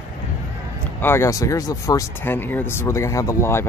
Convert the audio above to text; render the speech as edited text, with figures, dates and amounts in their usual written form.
All right, guys, so here's the first tent here. This is where they're going to have the live